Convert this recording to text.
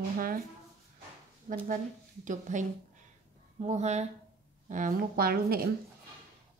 Mua hoa, vân vân, chụp hình, mua hoa, mua quà lưu niệm.